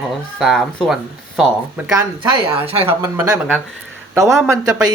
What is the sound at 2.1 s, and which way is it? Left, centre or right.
Speech, right.